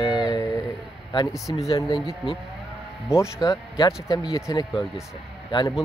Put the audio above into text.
Yani isim üzerinden gitmeyeyim. Borçka gerçekten bir yetenek bölgesi. Yani